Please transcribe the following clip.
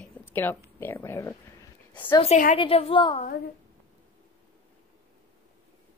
Let's get up there, whatever. So say hi to the vlog.